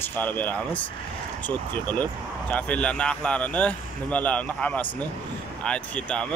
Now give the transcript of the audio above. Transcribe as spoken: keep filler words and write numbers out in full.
Chiqarib beramiz. Cho'tki qilib, kafellar narxlarini, nimalarini hammasini aytib ketamiz.